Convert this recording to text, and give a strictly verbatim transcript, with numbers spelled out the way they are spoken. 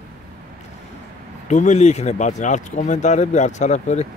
დუმილი იქნება, არც კომენტარები, არც არაფერი.